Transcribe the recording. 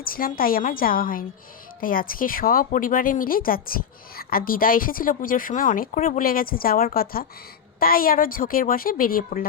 ছিলাম, তাই আমার যাওয়া হয়নি। তাই আজকে সব পরিবারে মিলে যাচ্ছি। আর দিদা এসেছিলো পুজোর সময়, অনেক করে বলে গেছে যাওয়ার কথা, তাই আরও ঝোঁকের বসে বেরিয়ে পড়লাম।